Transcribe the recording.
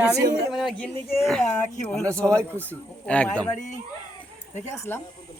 আমি মানে গিন্নিকে কি বলবো, আমরা সবাই খুশি। একদম। বাড়ি দেখে আসলাম।